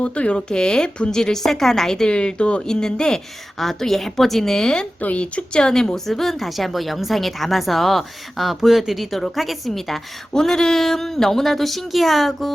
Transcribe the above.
또 이렇게 분지를 시작한 아이들도 있는데 또 예뻐지는 또 이 축전의 모습은 다시 한번 영상에 담아서 보여드리도록 하겠습니다. 오늘은 너무나도 신기하고.